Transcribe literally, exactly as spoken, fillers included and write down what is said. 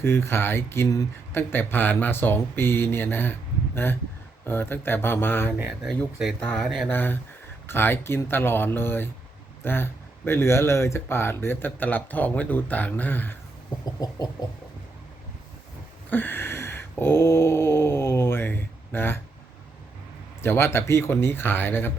คือขายกินตั้งแต่ผ่านมาสองปีเนี่ยนะฮะนะเออตั้งแต่ผ่านมาเนี่ยยุคเศรษฐาเนี่ยนะขายกินตลอดเลย นะไม่เหลือเลยสักบาทเหลือแต่ตลับทองไว้ดูต่างหน้า โอ้ยนะ จะว่าแต่พี่คนนี้ขายนะครับ